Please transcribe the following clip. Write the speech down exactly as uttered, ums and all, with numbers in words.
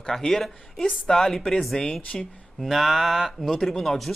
Carreira, está ali presente na, no Tribunal de